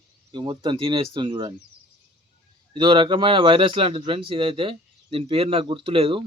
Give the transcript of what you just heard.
ఇవి మొత్తం తినేస్తుంది చూడండి. ఇది ఒక రకమైన వైరస్ లాంటిది ఫ్రెండ్స్. ఇదైతే దీని పేరు నాకు గుర్తులేదు.